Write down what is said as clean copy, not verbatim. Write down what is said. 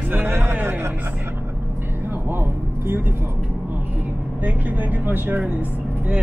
Yes. Yeah, wow, beautiful. Oh, beautiful. Thank you, thank you for sharing this. Yeah.